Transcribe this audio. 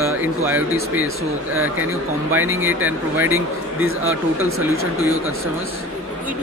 Into IoT space. So can you combining it and providing this total solution to your customers? We do.